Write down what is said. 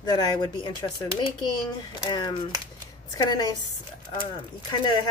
that I would be interested in making. It's kind of nice. You kind of